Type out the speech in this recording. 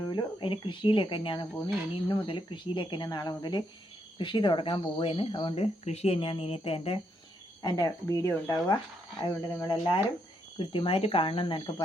അതിന് കൃഷിയിലേക്ക് തന്നെയാണ് പോകുന്നത്. ഇനി ഇന്ന് മുതൽ കൃഷിയിലേക്ക് തന്നെ, നാളെ മുതൽ കൃഷി തുടങ്ങാൻ പോവുകയാണ്. അതുകൊണ്ട് കൃഷി തന്നെയാണ് ഇനിയത്തെ എന്റെ വീഡിയോ ഉണ്ടാവുക. അതുകൊണ്ട് നിങ്ങളെല്ലാവരും കൃത്യമായിട്ട് കാണണം എന്ന് എനിക്ക്.